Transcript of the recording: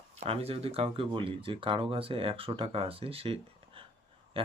আমি যদি কাউকে বলি যে কারো কাছে 100 টাকা আছে, সে